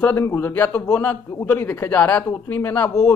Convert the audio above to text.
दूसरा दिन गुजर गया तो वो ना उधर ही देखे जा रहा है। तो उतनी में ना वो।